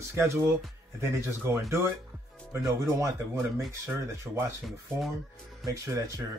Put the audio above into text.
Schedule, and then they just go and do it. But no, we don't want that. We want to make sure that you're watching the form, make sure that you're